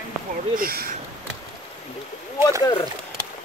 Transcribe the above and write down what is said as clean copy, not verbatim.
For release in the water.